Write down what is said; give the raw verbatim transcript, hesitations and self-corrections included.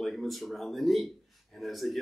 Ligaments around the knee. And as they get